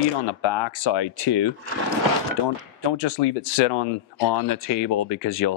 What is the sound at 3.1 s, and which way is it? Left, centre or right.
Speech, left.